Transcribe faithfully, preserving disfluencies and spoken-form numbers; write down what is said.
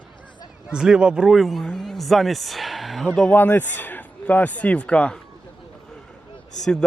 Зліва Бруй, замість Годованець та Сівка. Сіда.